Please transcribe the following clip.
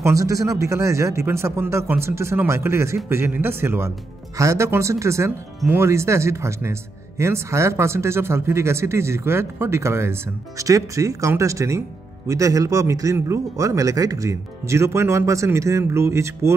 Concentration of decolorizer depends upon the concentration of mycolic acid present in the cell wall. Higher the concentration, more is the acid fastness. Hence, higher percentage of sulfuric acid is required for decolorization. Step 3. Counter staining with the help of methylene blue or malachite green. 0.1% methylene blue is poured